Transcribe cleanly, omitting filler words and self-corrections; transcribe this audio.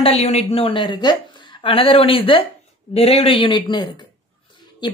யூனிட்னு ஒன்று இருக்குது. Another one is the derived யூனிட்னு இருக்குது.